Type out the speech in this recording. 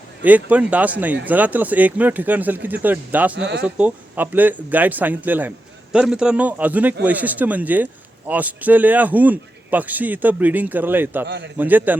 एक पण डास नाही. जगातील असं एकमेव ठिकाण असेल की जिथं डास नाही, असं तो आपले गाईड सांगितलेलं आहे. तर मित्रांनो, अजून एक वैशिष्ट्य म्हणजे ऑस्ट्रेलियाहून पक्षी इथं ब्रीडिंग करायला येतात, म्हणजे त्यांना.